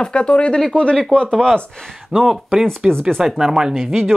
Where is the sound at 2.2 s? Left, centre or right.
Centre.